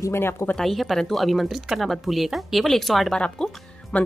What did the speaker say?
मैंने आपको बताई है, परंतु अभिमंत्रित करना मत भूलिएगा। केवल 108 बार आपको।